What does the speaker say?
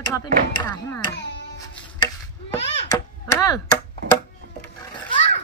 Cho bên này cả thế mà. Ừ.